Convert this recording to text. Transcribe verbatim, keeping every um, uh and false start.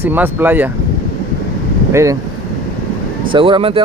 Y más playa. Miren, seguramente.